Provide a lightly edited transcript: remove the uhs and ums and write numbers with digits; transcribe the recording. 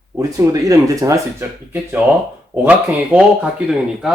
우리 친구들 이름 이제 정할 수 있겠죠. 오각형이고 각기둥이니까.